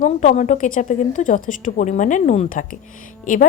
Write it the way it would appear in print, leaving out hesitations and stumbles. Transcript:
এবং টমেটো কেচাপে কিন্তু যথেষ্ট পরিমাণে নুন থাকে। এবার